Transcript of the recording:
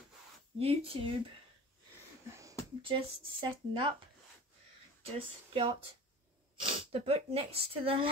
YouTube. Just setting up. Just got the book next to the